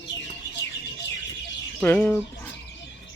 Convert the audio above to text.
Burp.